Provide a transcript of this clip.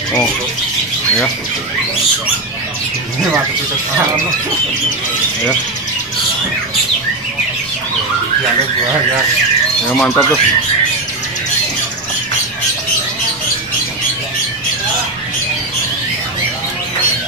Oh, ya. Ini waktu ke sana. Ya. Ya, mantap tuh.